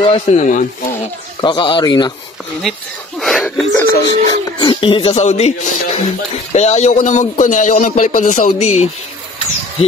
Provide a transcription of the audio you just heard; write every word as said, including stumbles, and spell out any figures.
Ayos na naman. Oo. Kakaari na. Init. Init sa Saudi. Init sa Saudi. Kaya ayoko na magkun, eh. Ayoko nagpalipad sa Saudi.